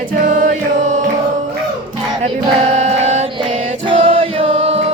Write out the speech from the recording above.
To you. Happy birthday to you.